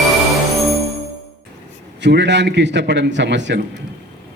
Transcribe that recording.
చూడడానికి ఇష్టపడని సమస్యను.